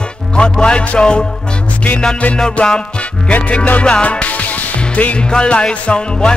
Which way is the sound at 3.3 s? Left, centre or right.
Left.